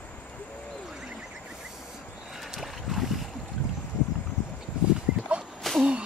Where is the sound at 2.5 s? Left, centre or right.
Centre.